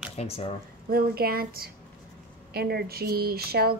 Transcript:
I think so. Lilligant, Energy, Shell